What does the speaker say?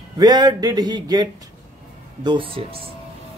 Where did he get those seeds?